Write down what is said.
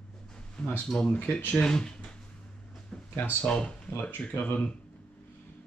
Nice modern kitchen, gas hob, electric oven.